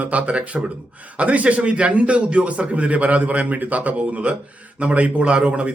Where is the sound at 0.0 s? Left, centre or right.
Right.